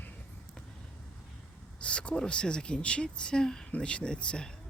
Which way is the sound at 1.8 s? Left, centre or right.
Centre.